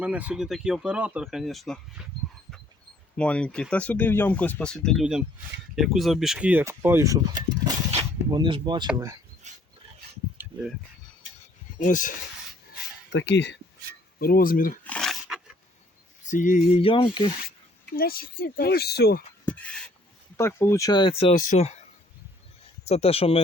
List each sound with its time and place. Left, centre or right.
0.0 s speech: centre
3.2 s speech: centre
9.5 s filing: right
11.8 s speech: left
13.1 s speech: left
14.8 s dog: centre
16.2 s speech: left
17.9 s speech: left
19.5 s a sound: centre
20.3 s speech: centre; by 21.8 s left
22.9 s speech: left